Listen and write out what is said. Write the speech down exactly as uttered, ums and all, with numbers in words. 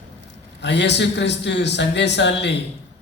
ఆ యేసుక్రీస్తు సందేశాల్ని.